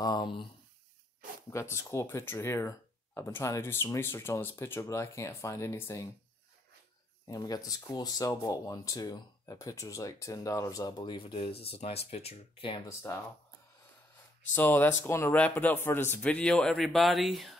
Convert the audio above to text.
We've got this cool picture here. I've been trying to do some research on this picture, but I can't find anything. And we got this cool sailboat one too. That picture's like $10, I believe it is. It's a nice picture, canvas style. So that's going to wrap it up for this video, everybody.